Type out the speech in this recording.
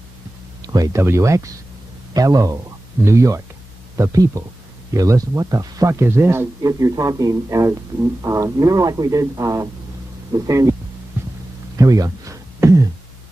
Wait, WXLO, New York. The people. You're listening. What the fuck is this? As if you're talking as, you remember like we did the Sandy. Here we go.